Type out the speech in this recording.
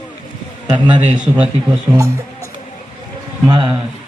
करणारे सुरुवातीपासून.